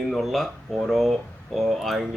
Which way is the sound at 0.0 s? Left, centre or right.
Centre.